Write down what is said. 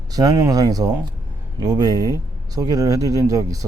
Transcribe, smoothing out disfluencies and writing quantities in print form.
지난 영상에서 요베이 소개를 해드린 적이.